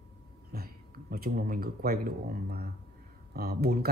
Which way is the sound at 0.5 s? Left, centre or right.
Right.